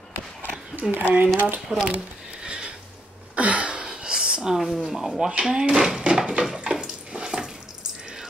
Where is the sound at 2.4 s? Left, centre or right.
Centre.